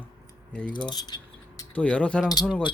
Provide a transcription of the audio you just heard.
예, 이거 또 여러 사람 손을